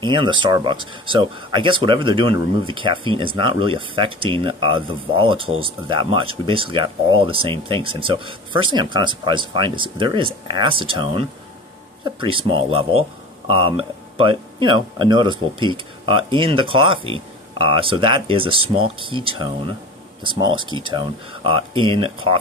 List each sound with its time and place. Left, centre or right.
0.0 s speech: right